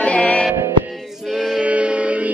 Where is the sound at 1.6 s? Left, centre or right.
Right.